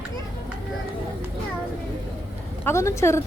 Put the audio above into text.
അതൊന്നും ചെറു.